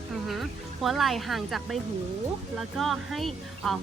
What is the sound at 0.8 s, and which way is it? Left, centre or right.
Speech, centre.